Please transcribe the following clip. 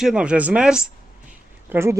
Вже змерз. Кажу.